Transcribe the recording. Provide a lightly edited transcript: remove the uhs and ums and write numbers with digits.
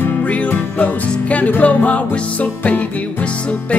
Real close. Can you blow my whistle, baby, whistle, baby?